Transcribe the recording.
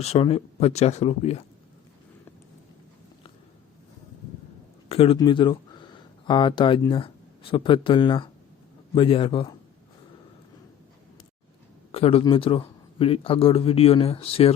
450 રૂપિયા. ખેડૂત મિત્રો, આ હતા આજના સફેદ તલના બજાર ભાવ. ખેડૂત મિત્રો, આગળ વિડીયોને શેર.